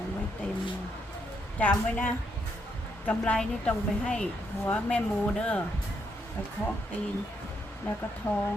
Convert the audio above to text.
ไว้เต็มเลย จำไว้นะ กำไรนี่ต้องไปให้หัวแม่โมเด้อ ไปเคาะตีน แล้วก็ทอง